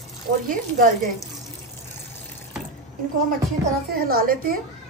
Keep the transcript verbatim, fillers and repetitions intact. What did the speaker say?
और ये गल जाएं। इनको हम अच्छी तरह से हिला लेते हैं।